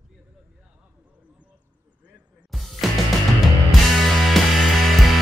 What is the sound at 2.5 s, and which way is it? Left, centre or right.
Music, centre.